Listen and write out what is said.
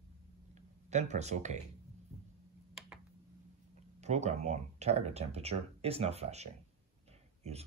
Then press OK. Program 1 target temperature is now flashing. Use